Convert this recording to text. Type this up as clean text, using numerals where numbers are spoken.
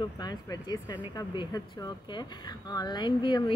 Plants purchase करने का बेहद शौक़ है। ऑनलाइन भी हम।